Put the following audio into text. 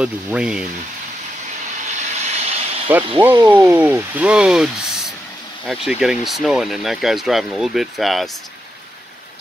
Rain. But whoa, the road's actually getting snowing and that guy's driving a little bit fast.